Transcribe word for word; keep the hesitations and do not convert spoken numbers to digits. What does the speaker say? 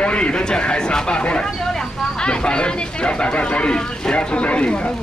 多利要食开三百块，两百块，两百块多利，其他出多利。